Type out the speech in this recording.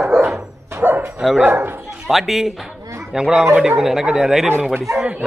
அப்படி பாட்டி என் கூட வாங்க பாட்டி, கொஞ்சம் எனக்கு தைரியம் கொடுங்க பாட்டி.